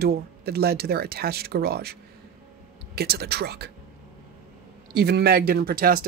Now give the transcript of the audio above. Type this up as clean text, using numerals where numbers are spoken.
Door that led to their attached garage. Get to the truck. Even Meg didn't protest.